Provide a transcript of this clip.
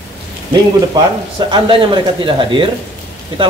Minggu depan, seandainya mereka tidak hadir, kita